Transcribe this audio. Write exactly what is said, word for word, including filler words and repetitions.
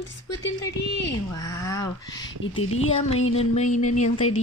Sebutin tadi. Wow, itu dia mainan-mainan yang tadi.